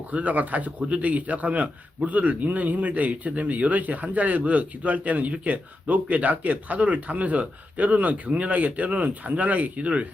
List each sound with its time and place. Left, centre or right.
0.1 s speech: right